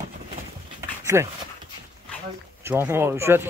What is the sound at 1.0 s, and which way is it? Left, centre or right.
Speech, centre.